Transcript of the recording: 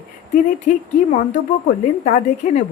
তিনি ঠিক কী মন্তব্য করলেন তা দেখে নেব।